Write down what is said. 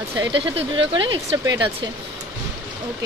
আচ্ছা, এটার সাথে দুটো করে এক্সট্রা প্যাড আছে। ওকে।